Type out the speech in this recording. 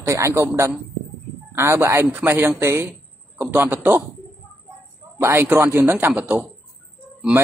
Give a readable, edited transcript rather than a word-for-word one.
ទេអញក៏មិនដឹងអើបើឯងខ្មេះយ៉ាងទេកុំតាន់បន្ទោសបើឯងគ្រាន់ជាងហ្នឹងចាំបន្ទោស។